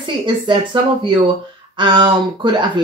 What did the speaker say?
See is that some of you could have